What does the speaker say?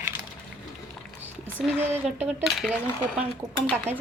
असं मी जे घट्ट घट्टच केलं, अजून कोकम टाकायचं.